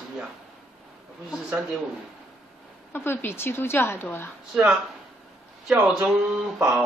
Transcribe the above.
一啊，不是3.5。那不是比基督教还多了？是啊，教宗保。